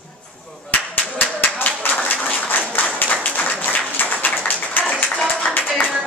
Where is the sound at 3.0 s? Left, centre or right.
Left.